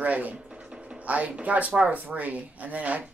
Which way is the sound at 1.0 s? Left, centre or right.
Right.